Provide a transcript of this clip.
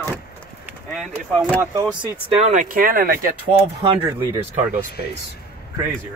And if I want those seats down, I can, and I get 1,200 liters cargo space. Crazy, right?